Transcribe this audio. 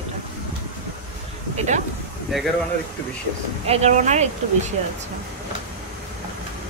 এটা 11 আনার একটু বেশি আছে। 11 আনার একটু বেশি আছে।